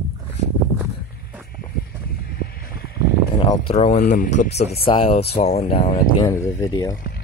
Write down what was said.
And I'll throw in them clips of the silos falling down at the end of the video.